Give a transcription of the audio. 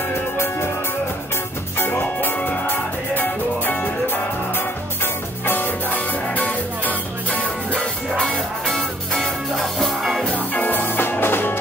(no speech)